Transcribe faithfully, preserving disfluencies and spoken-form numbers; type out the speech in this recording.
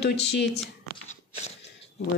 Учить.